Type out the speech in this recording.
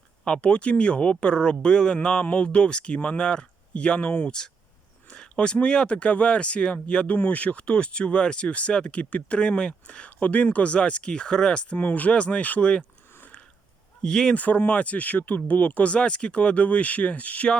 А потім його переробили на молдовський манер Янауц. Ось моя така версія. Я думаю, що хтось цю версію все-таки підтримає. Один козацький хрест ми вже знайшли. Є інформація, що тут було козацьке кладовище. З